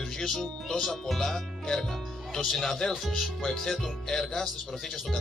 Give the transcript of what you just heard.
Δημιουργήσουν τόσα πολλά έργα. Τους συναδέλφους που εκθέτουν έργα στις προθήκες των